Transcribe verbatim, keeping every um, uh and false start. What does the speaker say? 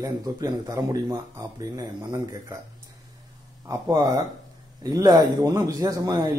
இந்த தொப்பி எனக்கு தர முடியுமா அப்படின்னு மன்னன் கேட்கிறார். அப்போ இல்லை, இது ஒன்றும் விசேஷமாக.